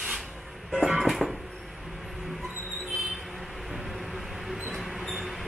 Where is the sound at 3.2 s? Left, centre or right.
Centre.